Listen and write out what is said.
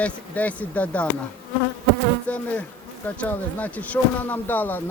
10 Дадана. Оце ми качали. Значить, що вона нам дала?